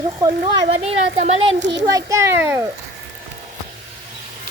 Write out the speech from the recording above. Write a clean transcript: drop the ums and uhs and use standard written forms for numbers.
ทุกคนด้วยวันนี้เราจะมาเล่นผีถ้วยแก้ว